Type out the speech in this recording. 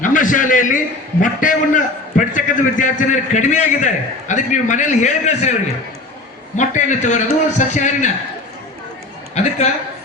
ನಮ್ಮ ಶಾಲೆಯಲ್ಲಿ ಮೊಟ್ಟೆಯನ್ನು ಪಡಿತಕ್ಕಂಥ ವಿದ್ಯಾರ್ಥಿನಿಯರು ಕಡಿಮೆ ಆಗಿದ್ದಾರೆ. ಅದಕ್ಕೆ ನೀವು ಮನೆಯಲ್ಲಿ ಹೇಳಿ ಕಳಿಸ್ರಿ ಅವರಿಗೆ, ಮೊಟ್ಟೆಯನ್ನು ತಗೋರಿ, ಅದು ಸಸ್ಯಾಹಾರಿನ. ಅದಕ್ಕೆ.